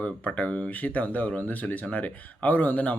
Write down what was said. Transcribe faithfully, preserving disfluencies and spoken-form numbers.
பட்ட விஷயத்த வந்து அவர் வந்து சொல்லி சொன்னார். அவர் வந்து நான்.